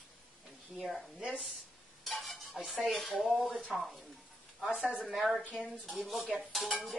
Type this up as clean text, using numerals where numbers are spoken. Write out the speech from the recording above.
And here, and this, I say it all the time. Us as Americans, we look at food.